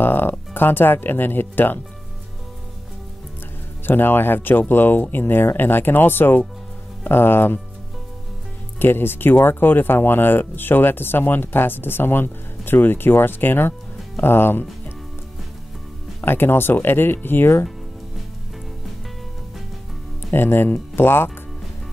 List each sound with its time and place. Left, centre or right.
0.0 s speech: left
3.8 s speech: left
8.7 s speech: left
16.2 s speech: left
20.3 s speech: left